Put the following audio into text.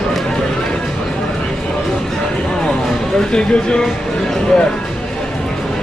Everything good, John? Yeah.